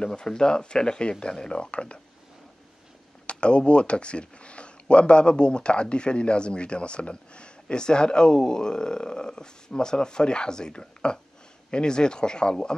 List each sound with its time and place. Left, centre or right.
0.0 s speech: centre
3.3 s speech: left